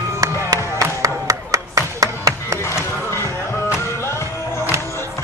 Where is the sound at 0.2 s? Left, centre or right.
Right.